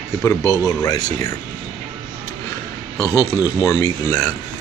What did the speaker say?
They put a boatload of rice in here. I'm hoping there's more meat than that.